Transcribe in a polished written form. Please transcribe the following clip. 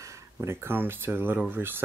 When it comes to little